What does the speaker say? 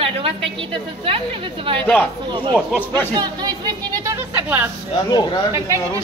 У вас какие-то ассоциации вызывают Да, это слово? вот спросите. То есть вы с ними тоже согласны? Ну. Тогда не